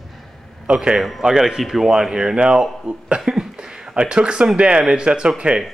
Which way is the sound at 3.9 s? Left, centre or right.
Right.